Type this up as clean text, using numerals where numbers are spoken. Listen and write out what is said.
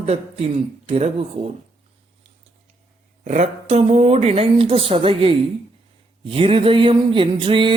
திறவுகோல். இரத்தமோடிணைந்த சதையை இருதயம் என்றே.